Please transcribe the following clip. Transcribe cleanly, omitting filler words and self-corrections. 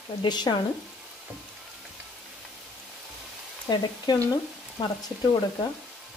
ഡിഷാണ്. ഇടയ്ക്കൊന്ന് മറച്ചിട്ട് കൊടുക്കുക.